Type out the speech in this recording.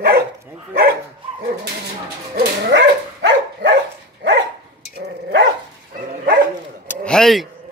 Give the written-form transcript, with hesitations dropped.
Hey.